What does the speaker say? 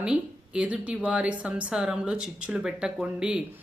ఎదుటి వారి సంసారంలో చిచ్చులు పెట్టకండి.